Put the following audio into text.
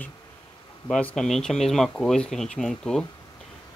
Basicamente a mesma coisa que a gente montou.